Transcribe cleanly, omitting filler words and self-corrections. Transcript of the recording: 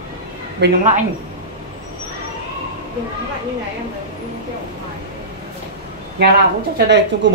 Bình nóng lạnh. Bình nóng lạnh như nhà em là em treo ở ngoài. Nhà nào cũng chắc trên đây chung cư.